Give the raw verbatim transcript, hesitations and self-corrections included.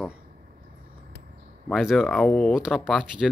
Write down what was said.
Mas a outra parte dele.